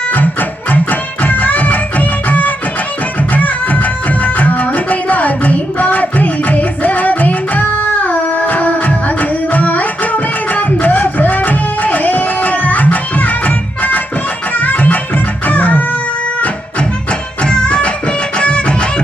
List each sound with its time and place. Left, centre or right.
0.1 s music: left
17.4 s music: centre